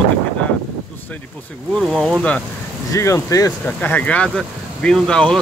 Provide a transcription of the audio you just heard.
Aqui do centro de Porto Seguro, uma onda gigantesca, carregada, vindo da orla.